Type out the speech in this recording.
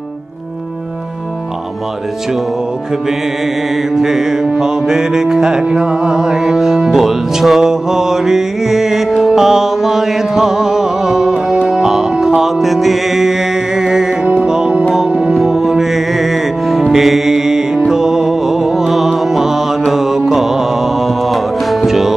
আমার চোখ বেঁধে ভবের খেলায় বলছো হরি আমায় ধর, আঘাত দিয়ে কহ মোরে এই তো আমার কর।